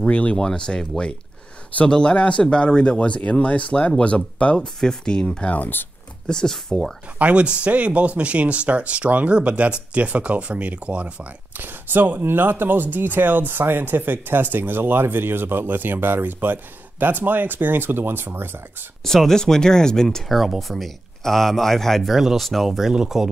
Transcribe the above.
Really want to save weight. So the lead acid battery that was in my sled was about 15 pounds. This is 4. I would say both machines start stronger, but that's difficult for me to quantify. So not the most detailed scientific testing. There's a lot of videos about lithium batteries, but that's my experience with the ones from EarthX. So this winter has been terrible for me. I've had very little snow, very little cold